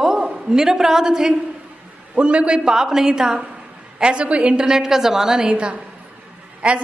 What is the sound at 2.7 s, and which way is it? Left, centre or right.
A woman's voice, centre.